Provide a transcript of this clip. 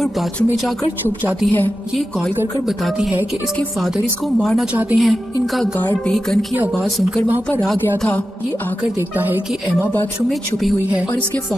और बाथरूम में जाकर छुप जाती है। ये कॉल कर कर बताती है कि इसके फादर इसको मारना चाहते हैं। इनका गार्ड भी गन की आवाज सुनकर वहाँ पर आ गया था। ये आकर देखता है कि एमा बाथरूम में छुपी हुई है और इसके।